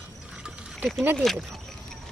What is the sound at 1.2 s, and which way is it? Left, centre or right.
Speech, centre.